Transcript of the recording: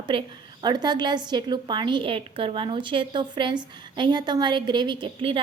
આપણે અડધા ગ્લાસ જેટલું પાણી એડ કરવાનું છે. તો ફ્રેન્ડ્સ, અહીંયા તમારે ગ્રેવી કેટલી